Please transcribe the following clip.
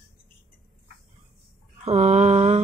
Ah.